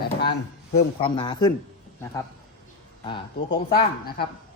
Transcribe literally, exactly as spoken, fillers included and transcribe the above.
ายพานเพิ่มความหนาขึ้นนะครับ อ่าตัวโครงสร้างนะครับ